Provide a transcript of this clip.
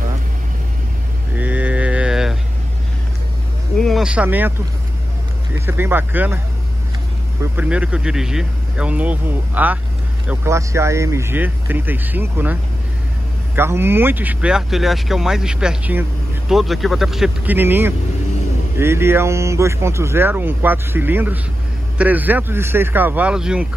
Tá? Um lançamento, esse é bem bacana, foi o primeiro que eu dirigi, é o novo A, é o Classe AMG 35, né? Carro muito esperto, ele acho que é o mais espertinho de todos aqui, até por ser pequenininho. Ele é um 2.0, um 4 cilindros, 306 cavalos e um